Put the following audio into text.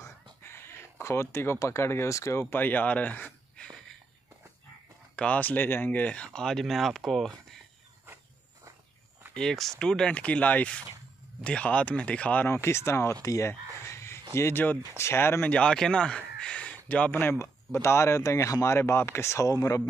खोती को पकड़ के उसके ऊपर यार घास ले जाएंगे। आज मैं आपको एक स्टूडेंट की लाइफ देहात में दिखा रहा हूँ किस तरह होती है। ये जो शहर में जाके ना जो अपने बता रहे होते हैं कि हमारे बाप के 100 मुरब्बे।